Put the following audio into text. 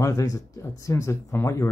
One of the things that it seems that from what you were